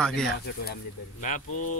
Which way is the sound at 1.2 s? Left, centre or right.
Left.